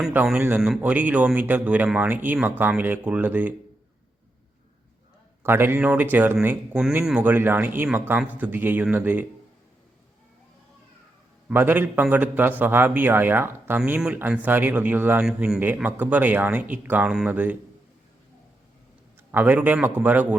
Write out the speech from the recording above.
ടൗണിൽ നിന്നും 1 കിലോമീറ്റർ ദൂരമാണ് ഈ മക്കാമിലേക്കുള്ളത്. കടലിനോട് ചേർന്ന് കുന്നിൻ മുകളിലാണ് ഈ മക്കാം സ്ഥിതി ചെയ്യുന്നത്. ബദറിൽ പങ്കെടുത്ത സ്വഹാബിയായ തമീമുൽ അൻസാരി റളിയല്ലാഹുവിന്റെ മക്ബറയാണ് ഇക്കാണുന്നത്. അവരുടെ മക്ബറ.